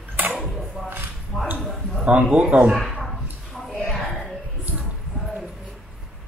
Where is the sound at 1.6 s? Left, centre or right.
Centre.